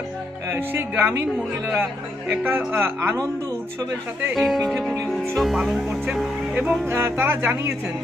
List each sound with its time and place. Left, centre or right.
0.5 s speech: right
2.3 s speech: right
4.4 s speech: centre
6.5 s speech: right
6.8 s speech: right